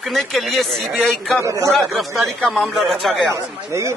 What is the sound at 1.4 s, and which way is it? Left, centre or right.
Speech, right.